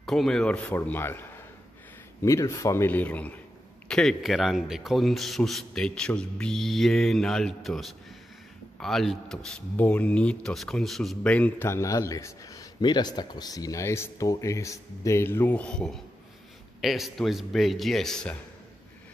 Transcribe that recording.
Comedor formal. Mira el family room. Qué grande, con sus techos bien altos, altos, bonitos, con sus ventanales. Mira esta cocina, esto es de lujo. Esto es belleza.